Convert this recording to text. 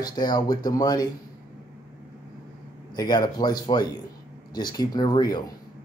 Lifestyle with the money, they got a place for you. Just keeping it real.